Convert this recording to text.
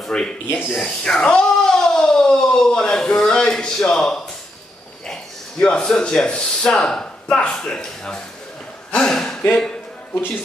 Three. Yes. Yes. Oh, what a great shot. Yes. You are such a sad bastard. Okay, which is